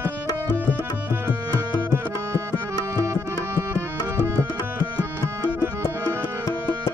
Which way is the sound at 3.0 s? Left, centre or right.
Right.